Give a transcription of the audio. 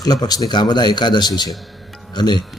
શુક્લ પક્ષની કામદા એકાદશી છે અને